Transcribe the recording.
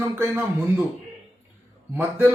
కైనా ముందు మధ్యలో.